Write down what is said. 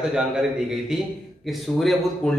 तो जानकारी दी गई थी कि सूर्य बुध कुंडली।